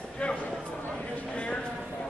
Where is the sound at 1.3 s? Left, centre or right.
Left.